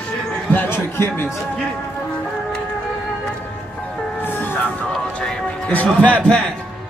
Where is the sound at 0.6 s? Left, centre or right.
Left.